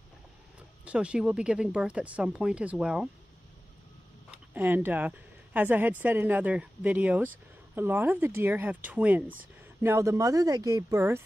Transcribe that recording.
So she will be giving birth at some point as well. And as I had said in other videos, a lot of the deer have twins. Now, the mother that gave birth